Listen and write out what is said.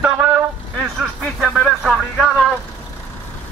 Entón eu, en xusticia, me vexo obrigado.